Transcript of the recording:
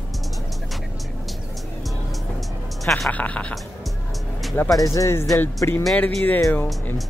Él aparece desde el primer video en